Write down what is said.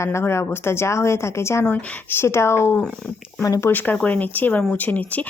রান্নাঘরের অবস্থা যা হয়ে থাকে জানোই, সেটাও মানে পরিষ্কার করে নিচ্ছি, এবার মুছে নিচ্ছি।